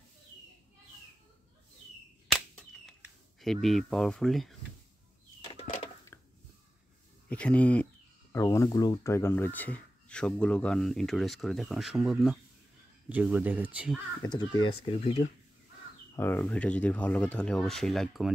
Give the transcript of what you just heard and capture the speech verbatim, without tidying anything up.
Heavy powerfully. এখানে আরও অনেকগুলো টয় গান রয়েছে, সবগুলো গান ইন্ট্রোডিউস করে দেখানো সম্ভব না, যেগুলো দেখাচ্ছি এতটুকুই আজকের ভিডিও। আর ভিডিও যদি ভালো লাগে তাহলে অবশ্যই লাইক, কমেন্ট।